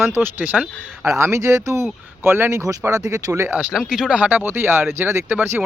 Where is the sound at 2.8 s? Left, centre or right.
Right.